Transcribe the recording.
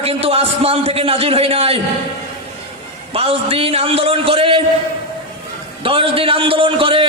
কিন্তু আসমান থেকে নাজিল হয় নাই। 5 দিন আন্দোলন করে, 10 দিন আন্দোলন করে।